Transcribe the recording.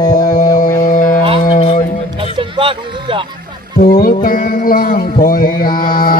Phu tang long phoi a.